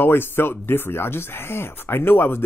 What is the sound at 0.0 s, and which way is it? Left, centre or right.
Speech, left.